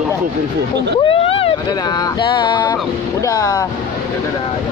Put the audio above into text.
Kungfu. Kungfu. Dadah. Udah. Udah. Dadah.